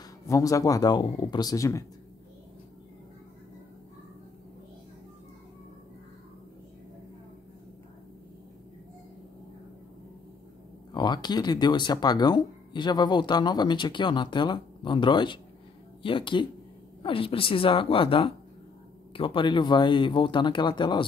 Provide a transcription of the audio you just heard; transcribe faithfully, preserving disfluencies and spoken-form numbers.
Vamos aguardar o, o procedimento. Ó, aqui ele deu esse apagão e já vai voltar novamente aqui, ó, na tela do Android. E aqui a gente precisa aguardar que o aparelho vai voltar naquela tela azul.